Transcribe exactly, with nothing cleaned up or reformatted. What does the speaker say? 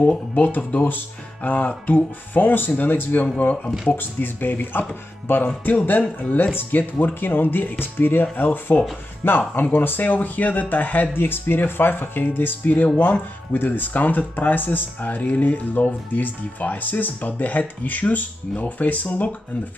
Both of those uh, two phones. In the next video I'm gonna unbox this baby up, but until then, let's get working on the Xperia L four. Now I'm gonna say over here that I had the Xperia five, I had the Xperia one with the discounted prices. I really loved these devices, but they had issues, no face unlock, and the